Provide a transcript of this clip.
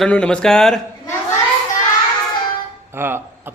मित्रांनो, नमस्कार. हा.